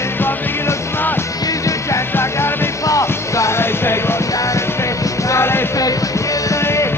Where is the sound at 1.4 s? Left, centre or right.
Left.